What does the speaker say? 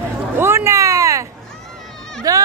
Una, dos.